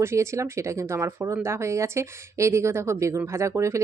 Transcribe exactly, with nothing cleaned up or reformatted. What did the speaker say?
বসিয়েছিলাম, সেটা কিন্তু আমার ফোড়ন দেওয়া হয়ে গেছে। এইদিকেও দেখো বেগুন ভাজা করে ফেলে।